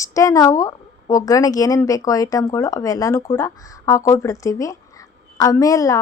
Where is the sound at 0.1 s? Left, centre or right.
Centre.